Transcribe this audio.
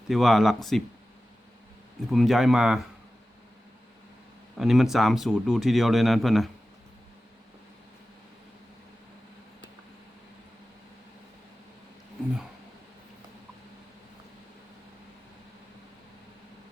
ที่ว่าหลักสิบ ที่ผมย้ายมา อันนี้มันสามสูตรดูทีเดียวเลยนะเพื่อนนะ